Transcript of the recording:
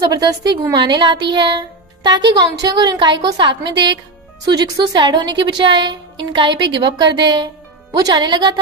जबरदस्ती घुमाने लाती है ताकि गोंगचेंग और इनकाई को साथ में देख सुजिक्सु सैड होने के बजाय इनकाई पे गिव अप कर दे। वो जाने लगा था।